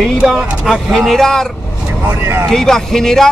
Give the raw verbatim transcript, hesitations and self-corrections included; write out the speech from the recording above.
Iba a generar, que iba a generar.